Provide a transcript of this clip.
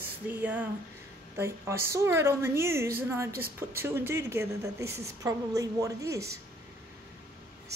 I saw it on the news and I just put two and two together that this is probably what it is.